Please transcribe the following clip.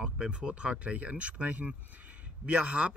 Auch beim Vortrag gleich ansprechen. Wir haben